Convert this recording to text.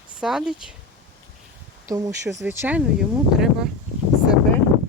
Садить, тому що, звичайно, йому треба себе.